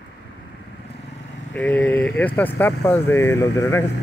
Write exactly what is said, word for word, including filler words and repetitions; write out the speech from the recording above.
Eh, estas tapas de los drenajes.